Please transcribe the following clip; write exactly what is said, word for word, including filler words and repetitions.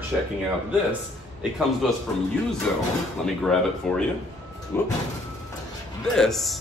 Checking out this. It comes to us from Uzone. Let me grab it for you. Whoop. This.